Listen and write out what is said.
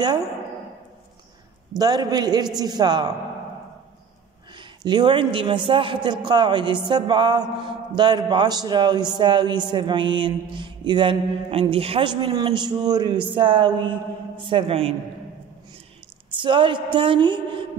ضرب الارتفاع اللي هو عندي مساحة القاعدة 7 ضرب 10 يساوي 70. إذا عندي حجم المنشور يساوي 70. السؤال الثاني.